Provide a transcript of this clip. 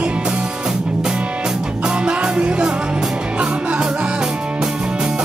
On my rhythm, on my rhyme.